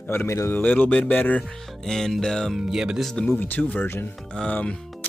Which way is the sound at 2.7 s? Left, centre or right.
Centre.